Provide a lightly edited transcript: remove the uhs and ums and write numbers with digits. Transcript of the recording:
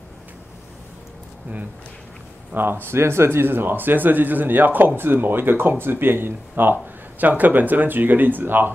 实验设计是什么？实验设计就是你要控制某一个控制变因啊。像课本这边举一个例子哈。